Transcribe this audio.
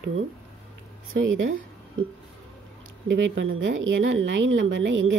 2. So இதை divide பண்ணுங்கள். ஏன்னா லைன் நம்பரில் எங்கே